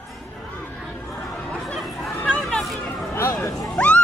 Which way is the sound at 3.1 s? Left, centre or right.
Left.